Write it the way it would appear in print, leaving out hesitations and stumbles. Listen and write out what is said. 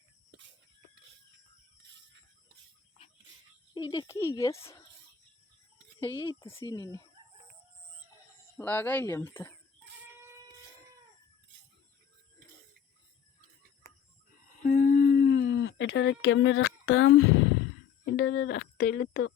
এইটা কি গ্যাস? এই তো চিনি নি, লাগাইলাম তো। এটারে কেমনে রাখতাম? এটারে রাখতে হইলে তো।